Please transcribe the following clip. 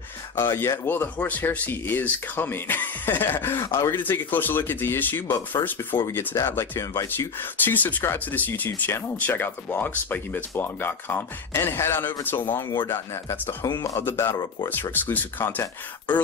Yet? Well, the Horus Heresy is coming. We're going to take a closer look at the issue, but first, before we get to that, I'd like to invite you to subscribe to this YouTube channel, check out the blog, spikybitsblog.com, and head on over to thelongwar.net. That's the home of the battle reports for exclusive content, early